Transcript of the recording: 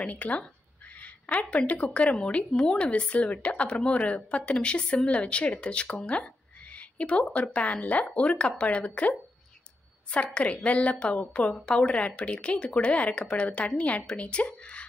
பண்ணிக்கலாம். ஆட் பண்ணிட்டு குக்கரை மூடி 3 விசில் விட்டு அப்புறமா ஒரு 10 நிமிஷம் சிம்மில் வச்சு எடுத்து வச்சுக்கோங்க. இப்போது ஒரு பேனில் ஒரு கப் அளவுக்கு சர்க்கரை வெள்ளை பவுடர் ஆட் பண்ணியிருக்கேன். இது கூடவே அரை கப் அளவு தண்ணி ஆட் பண்ணிட்டு.